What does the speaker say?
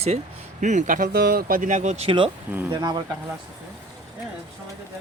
কাঁঠাল তো কদিন আগে ছিল, দেন আবার কাঁঠাল আসতেছে। হ্যাঁ, সময়টা।